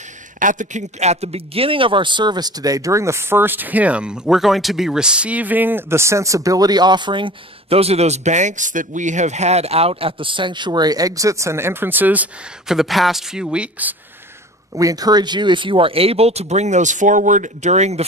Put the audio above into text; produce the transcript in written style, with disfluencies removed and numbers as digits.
At the beginning of our service today, during the first hymn, we're going to be receiving the sensibility offering. Those are those banks that we have had out at the sanctuary exits and entrances for the past few weeks. We encourage you, if you are able, to bring those forward during the